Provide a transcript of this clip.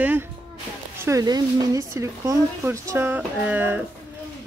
Şöyle mini silikon fırça.